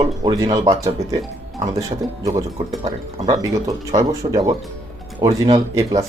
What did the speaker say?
Original বাচ্চা পেতে আমাদের সাথে যোগাযোগ করতে পারেন। আমরা বিগত 6 বছর যাবৎ অরিজিনাল A+।